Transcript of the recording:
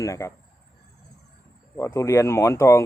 นะครับ ว่าทุเรียนหมอนทอง